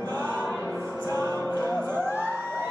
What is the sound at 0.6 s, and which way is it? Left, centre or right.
Music, right.